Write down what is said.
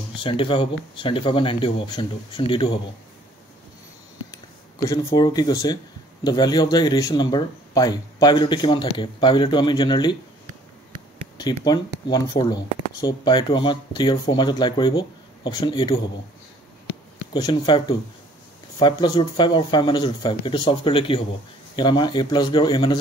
75 হ'ব, 75 বা 90 হ'ব অপশ্যনটো, অপশ্যন ডিটো হ'ব। কুৱেশ্যন 4 কি কৈছে? The value of the irrational number pi, pi ভেলুটো কিমান থাকে? পাই ভেলুটো আমি জেনেৰেলি 3.14 লওঁ। চ' পাইটো আমাৰ 3 আৰু 4 মাজত লাই কৰিব, অপশ্যন এটো হ'ব। কুৱেশ্যন 5টো, 5 প্লাছ ৰুট 5 আৰু 5 মাইনাছ ৰুট 5, এইটো ছল্ভ কৰিলে কি হ'ব? ইয়াত আমাৰ A plus B আৰু এ মাইনাছ।